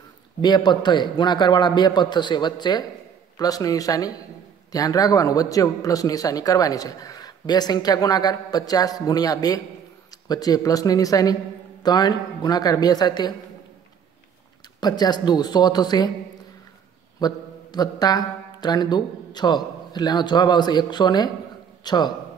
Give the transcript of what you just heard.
બે પદ થઈ, ગુણાકારવાળા બે પદ થશે, વચ્ચે પ્લસની નિશાની ધ્યાન રાખવાનું, વચ્ચે પ્લસની નિશાની કરવાની છે. બે સંખ્યા ગુણાકાર 50 ગુણ્યા 2, વચ્ચે પ્લસની નિશાની, 3 ગુણાકાર 2 સાથે 50 દુ 100 થશે, વત્તા 3 દુ 6, એટલે આનો જવાબ આવશે 106.